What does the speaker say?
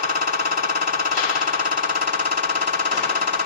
(no speech)